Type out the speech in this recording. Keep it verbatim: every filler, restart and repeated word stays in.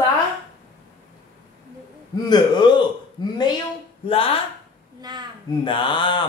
Là nữ. Male là Nam. Nam.